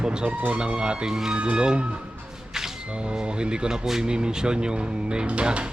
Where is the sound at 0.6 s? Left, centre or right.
Right.